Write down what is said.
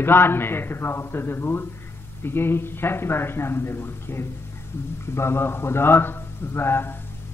God man. اتفاق افتاده بود، دیگه هیچ شکی براش نمونده بود که بابا خداست و.